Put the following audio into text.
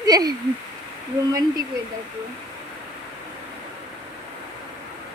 Romantic weather পুরো।